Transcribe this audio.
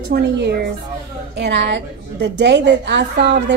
20 years, and the day that I saw that they